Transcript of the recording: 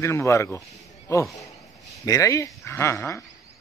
दिन मुबारक हो। ओह मेरा ही है? हाँ हाँ।